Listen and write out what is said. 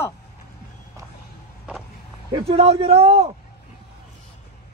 हिप्स down करो।